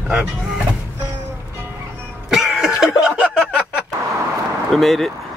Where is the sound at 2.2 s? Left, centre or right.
Centre.